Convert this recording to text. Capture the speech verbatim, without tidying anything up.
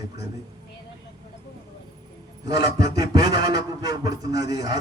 ఇప్పుడు అవి ఇవాళ ప్రతి పేదవాళ్ళకు ఉపయోగపడుతున్నది.